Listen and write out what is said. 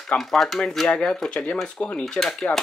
Compartment दिया गया है। तो चलिए मैं इसको नीचे रख के आप।